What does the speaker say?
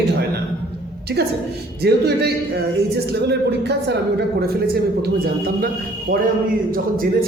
হয় না, ঠিক আছে? যেহেতু এটাই এইচএস লেভেলের পরীক্ষা, স্যার আমি ওটা করে ফেলেছি, আমি প্রথমে জানতাম না, পরে আমি যখন জেনেছি।